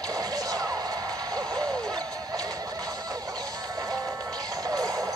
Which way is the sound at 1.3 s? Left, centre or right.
Right.